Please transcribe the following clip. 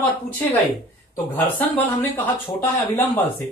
बार पूछेगा ये। तो घर्षण बल हमने कहा छोटा है अभिलंब बल से।